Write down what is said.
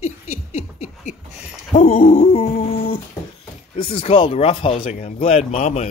Ooh. This is called roughhousing. I'm glad Mama